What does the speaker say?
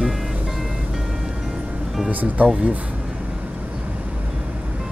Vou ver se ele tá ao vivo.